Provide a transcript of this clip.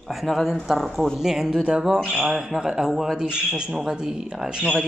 إحنا غادي نطرقوا اللي عنده دابا، إحنا هو غادي يشوف شنو غادي.